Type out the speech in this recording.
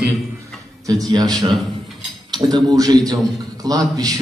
Тетя Яша. Это мы уже идем к кладбищу.